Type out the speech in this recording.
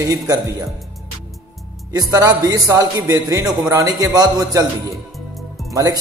शहीद कर दिया। इस तरह 20 साल की बेहतरीन हुक्मरानी के बाद वो चल दिए। मलिक।